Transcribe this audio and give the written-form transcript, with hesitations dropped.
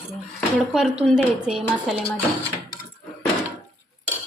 थोडं परतून द्यायचं आहे मसाल्यामध्ये.